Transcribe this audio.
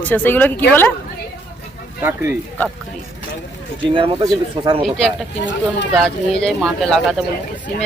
আচ্ছা, সেগুলোকে কি বলে? কাকরি। কাকরি। চিচিঙ্গার মতো কিন্তু শসার মতো। এটা একটা কিন্তু আমি গাছ নিয়ে যাই, মাকে লাগাতে বলবো। কি সিমের।